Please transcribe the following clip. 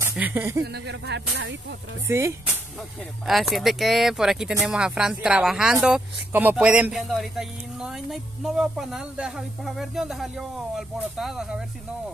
Yo no quiero pasar por las avispas otra vez. Sí. Así es de que por aquí tenemos a Fran trabajando. Como pueden ver. Ahorita allí no veo panal de avispas, a ver de dónde salió alborotadas, a ver si no.